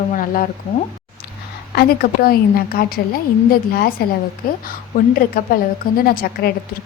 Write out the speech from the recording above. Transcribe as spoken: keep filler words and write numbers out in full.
ரொம்ப நல்லாயிருக்கும். அதுக்கப்புறம் நான் காட்டுறல இந்த கிளாஸ் அளவுக்கு ஒன்றரை கப் அளவுக்கு வந்து நான் சர்க்கரை எடுத்துருக்கேன்.